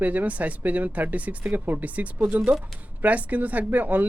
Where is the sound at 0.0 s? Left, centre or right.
Right.